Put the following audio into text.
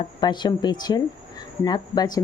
Nagpancham special. Nagpancham.